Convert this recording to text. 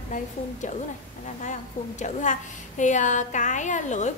Đây full chữ này, các anh thấy không? Full chữ ha. Thì cái lưỡi.